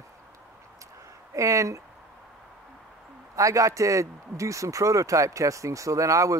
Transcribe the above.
And I got to do some prototype testing, so then I